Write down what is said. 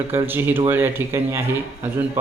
प्रकारची हिरवळ या ठिकाणी आहे. अजून.